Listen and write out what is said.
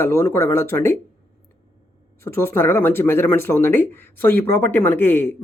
Loan కూడా వెళ్ళొచ్చు అండి. సో చూస్తున్నారు కదా, మంచి మెజర్మెంట్స్లో ఉందండి. సో ఈ ప్రాపర్టీ మనకి